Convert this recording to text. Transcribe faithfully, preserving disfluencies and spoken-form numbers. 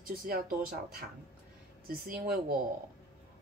就是要多少糖。只是因为我。